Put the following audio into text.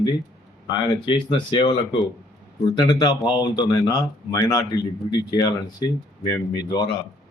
ఆయన చేసిన సేవలకు కృతజ్ఞతాభావంతోనైనా మైనార్టీలు డ్యూటీ చేయాలనేసి మేము మీ ద్వారా.